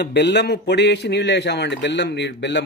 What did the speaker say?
బెల్లము పొడి వేసి నీళ్ళు వేసామండి. బెల్లం.